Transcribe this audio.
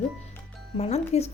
మనం తీసుకు.